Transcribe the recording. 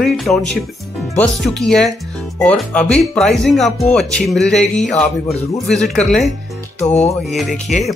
Township बस चुकी है और अभी प्राइसिंग आपको अच्छी मिल जाएगी, आप एक बार ज़रूर विजिट कर लें। तो ये देखिए।